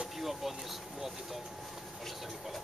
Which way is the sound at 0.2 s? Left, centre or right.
Centre.